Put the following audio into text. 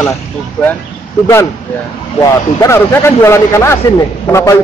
Tuban. Tuban. Ya. Wah, Tuban harusnya kan jualan ikan asin nih. Kenapa